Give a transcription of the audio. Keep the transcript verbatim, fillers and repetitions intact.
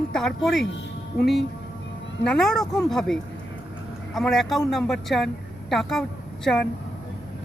তারপরেই উনি নানা রকমভাবে আমার অ্যাকাউন্ট নাম্বার চান, টাকা চান।